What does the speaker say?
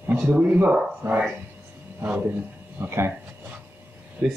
Onto the Weaver. Right. How are we doing? Okay. This